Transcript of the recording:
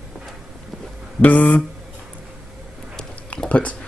Bzz. Put.